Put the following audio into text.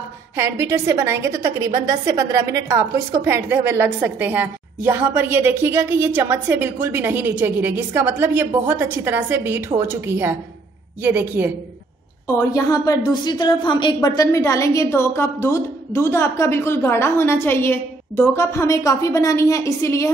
Hand beater से बनाएंगे तो तकरीबन 10 से 15 मिनट आपको इसको फेंटते हुए लग सकते हैं। यहाँ पर ये देखिएगा कि ये चम्मच से बिल्कुल भी नहीं नीचे गिरेगी, इसका मतलब ये बहुत अच्छी तरह से बीट हो चुकी है। ये देखिए। और यहाँ पर दूसरी तरफ हम एक बर्तन में डालेंगे 2 कप दूध। दूध आपका बिल्कुल गाढ़ा होना चाहिए। 2 कप हमें कॉफ़ी बनानी है, इसीलिए।